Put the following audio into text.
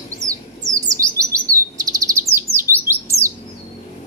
(no speech)